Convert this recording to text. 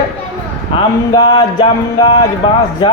আম গাছ, জাম গাছ, বাঁশ।